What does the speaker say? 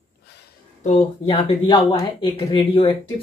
तो यहाँ पे दिया हुआ है एक रेडियो एक्टिव।